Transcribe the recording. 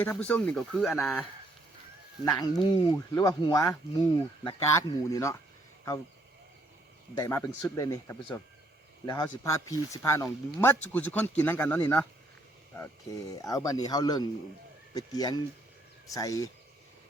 ท่านผู้ชม นี่ก็คืออันน่ะ หนังหมู หรือว่าหัวหมู หน้ากากหมูนี่เนาะ เฮาได้มาเป็นชุดเลยนี่ท่านผู้ชม แล้วเฮาสิพาพี่สิพาน้องหมดสุผู้สุคนกินนำกันเนาะนี่เนาะ โอเค เอา บัดนี้เฮาเริ่มไปเตรียมใส่